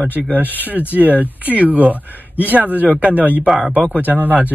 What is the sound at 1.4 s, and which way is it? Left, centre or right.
Speech, right.